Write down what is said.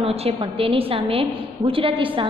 છે, પણ તેની સામે ગુજરાતી.